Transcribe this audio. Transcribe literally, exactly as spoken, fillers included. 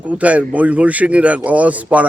কোথায় ময়মনসিংহের এক অজপাড়া।